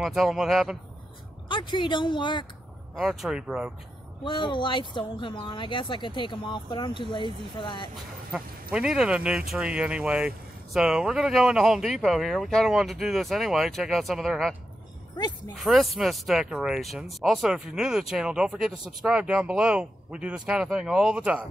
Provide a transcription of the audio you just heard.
Want to tell them what happened? Our tree don't work. Our tree broke. Well, the lights don't come on. I guess I could take them off, but I'm too lazy for that. We needed a new tree anyway, so we're going to go into Home Depot here. We kind of wanted to do this anyway, check out some of their Christmas decorations. Also, if you're new to the channel, don't forget to subscribe down below. We do this kind of thing all the time.